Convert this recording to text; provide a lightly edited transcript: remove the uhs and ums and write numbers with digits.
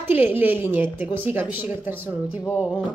Le lineette, così capisci che è il terzo numero, tipo.